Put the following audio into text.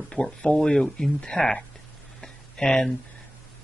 Portfolio intact and